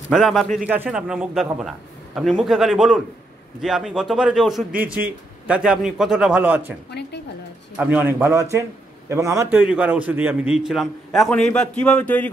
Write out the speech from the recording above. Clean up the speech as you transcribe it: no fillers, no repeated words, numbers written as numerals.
Madam, আপনি এদিকে আসেন, আপনার মুখ দেখাবো না, আপনি মুখে খালি বলুন যে আমি গতবারে যে ওষুধ দিয়েছি তাতে আপনি কতটা ভালো আছেন? অনেকটাই ভালো আছি। আপনি অনেক ভালো আছেন এবং আমার তৈরি করা ওষুধই আমি দিয়েছিলাম। এখন এইবার কীভাবে তৈরি